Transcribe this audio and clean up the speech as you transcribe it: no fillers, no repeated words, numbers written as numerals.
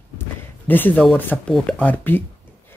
This is our support RP.